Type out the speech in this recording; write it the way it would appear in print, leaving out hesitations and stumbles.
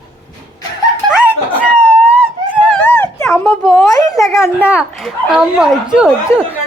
അമ്മ പോയില്ല കണ്ട. അമ്മ അച്ചോ അച്ചോ.